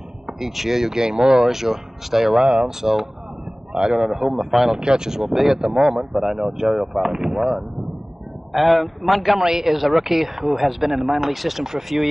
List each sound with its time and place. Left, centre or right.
0.3 s speech: centre
1.5 s speech: centre
2.4 s a man's voice: right
2.8 s a man's voice: centre
4.2 s speech: centre
4.7 s a man's voice: right
5.2 s speech: centre
5.6 s a man's voice: right
6.1 s speech: centre
8.5 s a man's voice: centre
9.4 s speech: centre
9.8 s speech: centre